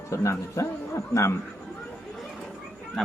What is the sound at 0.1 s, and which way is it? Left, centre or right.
A man's voice, left.